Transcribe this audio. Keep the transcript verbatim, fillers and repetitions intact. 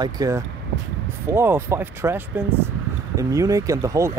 Like uh, four or five trash bins in Munich, and the whole